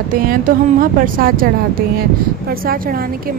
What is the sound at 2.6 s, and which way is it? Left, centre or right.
Speech, right.